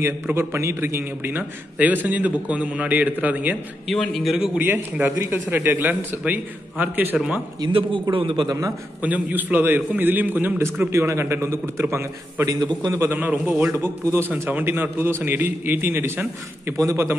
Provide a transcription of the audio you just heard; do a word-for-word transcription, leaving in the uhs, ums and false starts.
Prepare பண்ணிட்டு இருக்கீங்க அப்படின்னா தயவு செஞ்சு இந்த புக்கை வந்து முன்னாடியே எடுத்துறாதீங்க. ஈவன் இங்கே இருக்கக்கூடிய இந்த Agriculture at a Glance by R K Sharma இந்த புக்கு கூட வந்து பார்த்தோம்னா கொஞ்சம் யூஸ்ஃபுல்லாக தான் இருக்கும். இதுலேயும் கொஞ்சம் டிஸ்கிரிப்டிவான கண்டென்ட் வந்து கொடுத்துருப்பாங்க. பட் இந்த புக் வந்து பார்த்தோம்னா ரொம்ப old book, two thousand seventeen or two thousand eighty eighteen edition. இப்போ வந்து பார்த்தோம்னா.